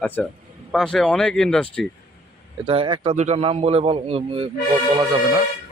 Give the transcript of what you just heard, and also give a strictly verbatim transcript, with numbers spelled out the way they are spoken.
আচ্ছা, পাশে অনেক ইন্ডাস্ট্রি, এটা একটা দুটার নাম বলে বলা যাবে না।